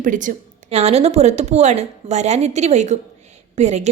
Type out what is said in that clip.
പിടിച്ചു. ഞാനൊന്ന് പുറത്തു പോവാണ്, വരാൻ ഇത്തിരി വൈകും. പിറകിൽ.